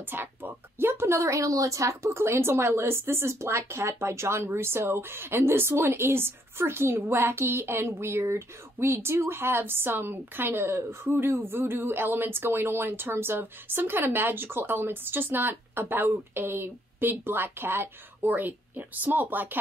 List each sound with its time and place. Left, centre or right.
0.1 s a woman's voice: right